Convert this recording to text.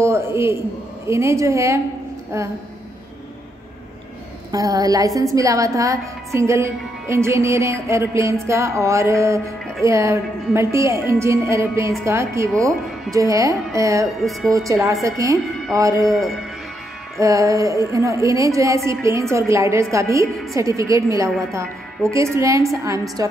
इन्हें जो है लाइसेंस मिला हुआ था single engineering aeroplanes का और multi engine aeroplanes का कि वो जो है उसको चला सकें। और इन्हें जो है सी प्लेन्स और ग्लाइडर्स का भी सर्टिफिकेट मिला हुआ था। Okay students, I am stop.